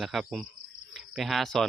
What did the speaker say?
นะครับผม ไปหาสอน